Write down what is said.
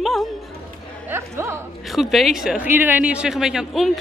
Man. Echt waar? Goed bezig. Iedereen die is zich een beetje aan het omkleden.